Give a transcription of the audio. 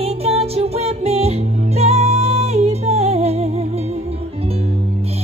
Got you with me, baby.